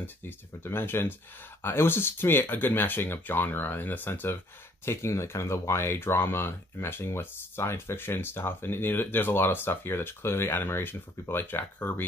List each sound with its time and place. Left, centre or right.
0.7 s speech: left
4.8 s speech: left